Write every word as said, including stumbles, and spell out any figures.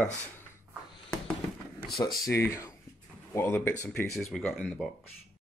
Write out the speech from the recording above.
So let's see what other bits and pieces we got in the box.